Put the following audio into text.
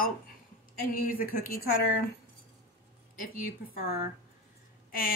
And use a cookie cutter if you prefer.